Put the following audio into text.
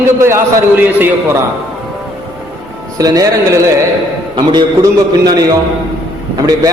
எங்க போய் ஆசாரி ஊழியம் செய்ய போறான்? சில நேரங்களில் நம்முடைய குடும்ப பின்னணியும் நம்முடைய